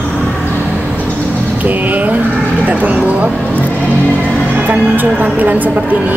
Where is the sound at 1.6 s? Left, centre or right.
Right.